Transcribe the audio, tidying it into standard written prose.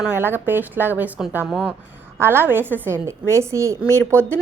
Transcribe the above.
మనం ఎలాగ పేస్ట్ లాగా వేసుకుంటామో అలా వేసేసేయండి. వేసి మీరు పొద్దున.